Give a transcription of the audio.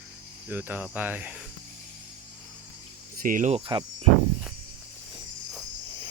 ดูต่อไป สี่ลูกครับ